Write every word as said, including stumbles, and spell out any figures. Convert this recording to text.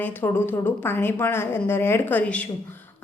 થોડું થોડું પાણી પણ અંદર એડ કરીશું.